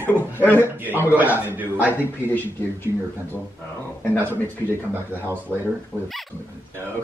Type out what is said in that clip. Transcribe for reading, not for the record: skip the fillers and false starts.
I'm going to go ask. Dude. I think PJ should give Junior a pencil. Oh. And that's what makes PJ come back to the house later with a pencil.